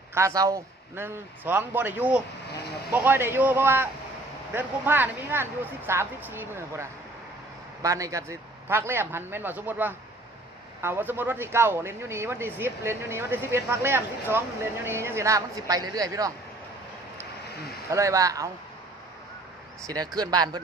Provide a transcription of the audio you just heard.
ค่าเช่า หนึ่ง สอง บ่ได้อยู่ แม่นครับ บ่ค่อยได้อยู่ เพราะว่าเดือนกุมภานี่มีงานอยู่ 13 14 มื้อพุ้นน่ะ บาดนี้ก็สิพักแรมหั่นแม่นบ่ สมมุติว่า เอาว่าสมมุติวันที่ 9 เล่นอยู่นี่ วันที่ 10 เล่นอยู่นี่ วันที่ 11 พักแรม 12 เล่นอยู่นี่ จังซี้นะ มันสิไปเรื่อยๆ พี่น้อง ก็เลยว่า เอา สิได้คืนบ้านเพิ่น